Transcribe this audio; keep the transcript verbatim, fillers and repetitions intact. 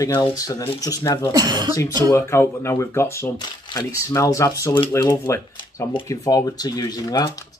Else, and then it just never seemed to work out, but now we've got some and it smells absolutely lovely, so I'm looking forward to using that.